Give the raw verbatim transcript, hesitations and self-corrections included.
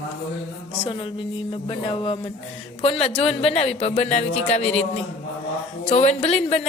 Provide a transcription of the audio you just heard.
સોનલબેન બનાવવા મન ફોનમાં જોઈને બનાવી, પણ બનાવી કંઈક આવી રીતની. જોવેન ભલે ને બનાવી.